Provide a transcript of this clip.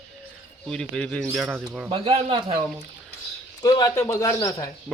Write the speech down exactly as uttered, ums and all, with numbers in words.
પૂરી ભરી ભરીને બેઠા છે પણ. બગાડ ના થાય આમાં, કોઈ વાતે બગાડ ના થાય.